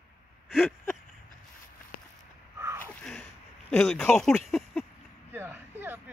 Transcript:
Is it cold? Yeah.